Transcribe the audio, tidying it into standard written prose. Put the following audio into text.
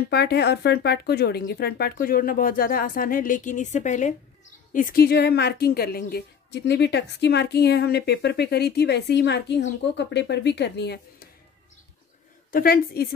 Part है और front part को जोड़ेंगे। फ्रंट पार्ट को जोड़ना बहुत ज़्यादा आसान है, लेकिन इससे पहले इसकी जो है मार्किंग कर लेंगे। जितने भी टक्स की मार्किंग है हमने पेपर पे करी थी, वैसे ही मार्किंग हमको कपड़े पर भी करनी है। तो फ्रेंड्स इस